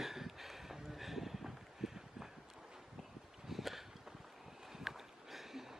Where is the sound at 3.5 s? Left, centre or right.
Centre.